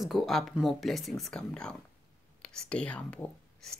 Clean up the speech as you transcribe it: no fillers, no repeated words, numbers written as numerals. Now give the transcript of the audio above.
Go up, more blessings come down. Stay humble.